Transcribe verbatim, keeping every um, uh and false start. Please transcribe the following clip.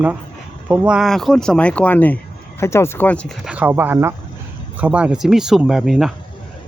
เนาะผมว่าคนสมัยก่อนนี่เขาเจ้าก่อนสิเข้าบ้านเนาะ เข้าบ้านก็สิมีซุ้มแบบนี้เนาะ